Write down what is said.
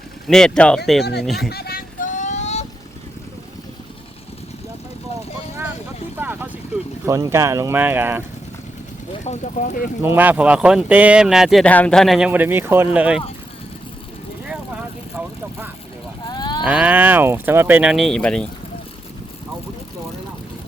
เนตจอกเต็มอยู่นี่ อย่าไปบอกคนงานเขาที่ป้าเขาสิขึ้น คนกล้าลงมากะ ของเจ้าของเอง ลงมาเพราะว่าคนเต็มนะเจ๊ดำตอนนั้นยังไม่ได้มีคนเลย แล้วมาหากินเขาเจ้าภาพเลยว่ะ อ้าวจะมาเป็นแนวนี้อีกบัดนี้ เอาผู้นี้โจได้แล้ว